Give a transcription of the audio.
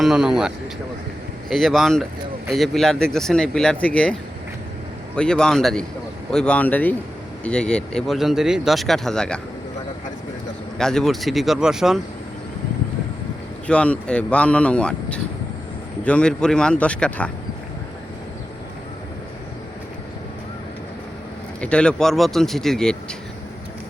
নং ওয়ার্ড। এই যে পিলার দেখতেছেন, এই পিলার থেকে ওই যে বাউন্ডারি, ওই বাউন্ডারি, এই যে গেট, এই পর্যন্তই 10 কাঠা জায়গা। গাজীপুর সিটি কর্পোরেশন, 52 নং ওয়ার্ড। জমির পরিমাণ 10 কাঠা। এটা হলো পর্বতন সিটির গেট।